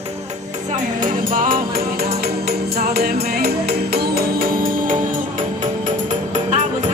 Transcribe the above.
Saw the ball when I saw that man. Ooh, I was.